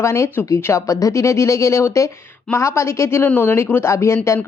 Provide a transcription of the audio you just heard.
परवाने चुकीच्या पद्धतीने दिले गेले होते. महापालिकेतील नोंदणीकृत अभियंत्यांकडून.